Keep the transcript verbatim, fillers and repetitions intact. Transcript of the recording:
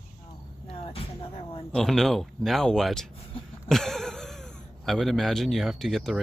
Oh, now it's another one. Oh no, now what? I would imagine you have to get the right